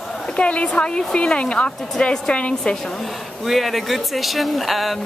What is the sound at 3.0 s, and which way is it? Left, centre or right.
Speech, centre.